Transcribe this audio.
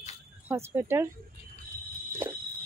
Hospital.